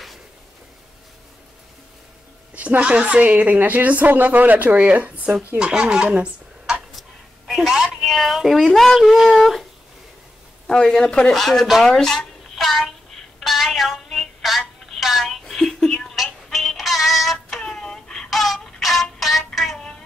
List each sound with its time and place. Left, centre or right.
2.5 s a woman's voice: right
5.6 s speech: centre
7.0 s a sound: centre
8.0 s speech: centre
10.7 s speech: centre
12.5 s child singing: centre
13.4 s a sound: centre
14.9 s music: centre
16.4 s synthetic singing: centre
17.6 s a sound: centre
18.3 s a sound: centre
18.8 s music: centre
19.1 s child singing: centre